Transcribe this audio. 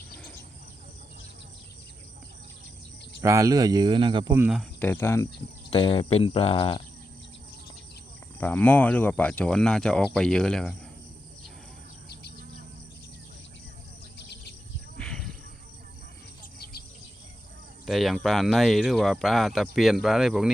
ปลาเลือเยอะนะครับผมนะแต่เป็นปลาหม้อหรือว่าปลาจอนน่าจะออกไปเยอะแล้วครับ แต่อย่างปลาในหรือว่าปลาตะเพียนปลาอะไรพวกนี้